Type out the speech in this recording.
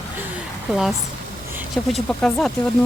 Клас. Ще хочу показати одну.